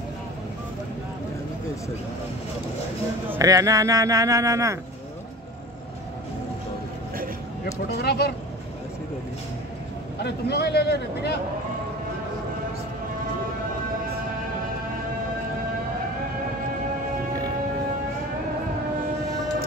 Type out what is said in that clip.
अरे अन्ना अन्ना अन्ना अन्ना अन्ना। ये फोटोग्राफर, अरे तुम लोग ही ले ले रहे थे क्या?